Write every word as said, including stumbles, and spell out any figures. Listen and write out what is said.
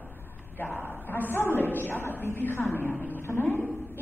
და დასავლეთში ამას დიდი ხანია მიხვდნენ.